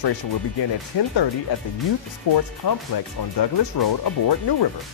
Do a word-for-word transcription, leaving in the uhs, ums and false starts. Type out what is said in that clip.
Registration will begin at ten thirty at the Youth Sports Complex on Douglas Road aboard New River.